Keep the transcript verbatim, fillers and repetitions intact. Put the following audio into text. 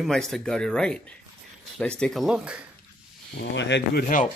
Meister got it right. So let's take a look. Well, I had good help.